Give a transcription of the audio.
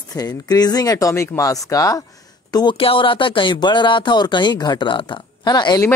थे increasing atomic mass का, तो वो क्या हो रहा था, कहीं बढ़ रहा था और कहीं घट रहा था, है ना। एलिमेंट।